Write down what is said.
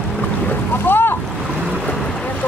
Abo!